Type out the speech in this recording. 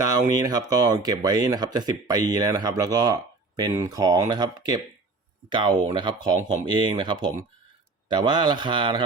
ตาองค์นี้นะครับก็เก็บไว้นะครับจะ10 ปีแล้วนะครับ แล้วก็เป็นของนะครับเก็บ เก่านะครับของผมเองนะครับผม แต่ว่าราคานะครับ